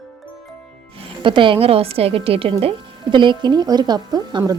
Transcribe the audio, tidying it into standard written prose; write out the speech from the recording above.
ഇപ്പോൾ തേങ്ങ റോസ്റ്റായി കിട്ടിയിട്ടുണ്ട്. ഇതിലേക്കിനി 1 കപ്പ് അമൃത്.